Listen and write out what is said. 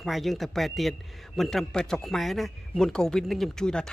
ខ្មែរយើងទៅពេទ្យទៀតមិនត្រឹមពេទ្យស្រុកខ្មែរណាមុនកូវីដនេះខ្ញុំជួយដល់។